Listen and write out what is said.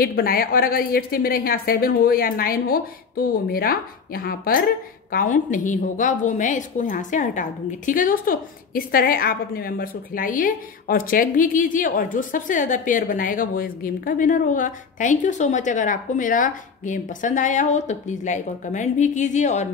8 बनाया, और अगर 8 से मेरा यहाँ 7 हो या 9 हो तो वो मेरा यहाँ पर काउंट नहीं होगा, वो मैं इसको यहाँ से हटा दूंगी। ठीक है दोस्तों, इस तरह आप अपने मेंबर्स को खिलाइए और चेक भी कीजिए, और जो सबसे ज़्यादा पेयर बनाएगा वो इस गेम का विनर होगा। Thank you so much. अगर आपको मेरा गेम पसंद आया हो तो प्लीज़ लाइक और कमेंट भी कीजिए और।